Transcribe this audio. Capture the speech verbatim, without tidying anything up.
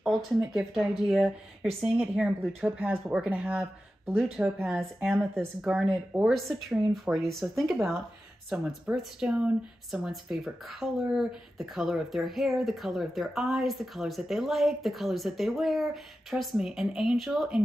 Ultimate gift idea. You're seeing it here in blue topaz, but we're gonna have blue topaz, amethyst, garnet, or citrine for you. So think about someone's birthstone, someone's favorite color, the color of their hair, the color of their eyes, the colors that they like, the colors that they wear. Trust me, an angel in